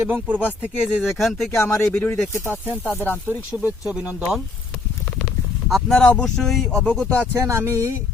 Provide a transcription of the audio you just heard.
এবং প্রবাস থেকে যে যেখান থেকে আমার এই ভিডিওটি দেখতে পাচ্ছেন তাদের আন্তরিক শুভেচ্ছা অভিনন্দন। আপনারা অবশ্যই অবগত আছেন, আমি